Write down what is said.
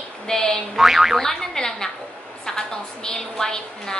Then, dunganan na lang nako sa katong snail white na.